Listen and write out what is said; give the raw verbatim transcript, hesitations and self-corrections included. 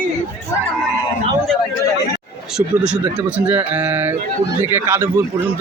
সুপ্রিয় দর্শক, দেখতে পাচ্ছেন যে আহ, কুটি থেকে কাদেবপুর পর্যন্ত।